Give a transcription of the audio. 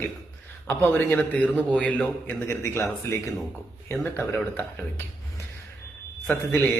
അപ്പോൾ അവരിങ്ങനെ തീർന്നു പോയല്ലോ എന്ന് കരുതി ഗ്ലാസ്സിലേക്ക് നോക്കും. എന്നിട്ട് അവരവിടെ താഴെ വയ്ക്കും. സത്യത്തിൽ.